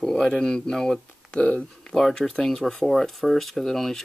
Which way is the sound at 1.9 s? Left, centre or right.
Centre.